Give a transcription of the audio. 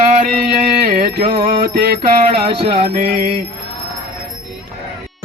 કરીએ જ્યોતિ કળશની.